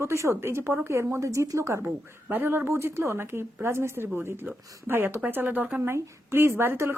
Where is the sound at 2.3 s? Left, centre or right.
Right.